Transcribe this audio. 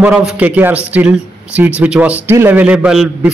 Number of KKR steel seats which was still available.